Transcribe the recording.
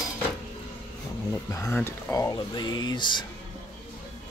I'm gonna look behind it, all of these.